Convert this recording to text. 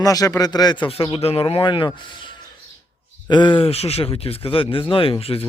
Вона ще притреться, все буде нормально. Що ще хотів сказати, не знаю, щось.